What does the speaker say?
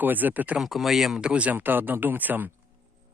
За підтримку моїм друзям та однодумцям.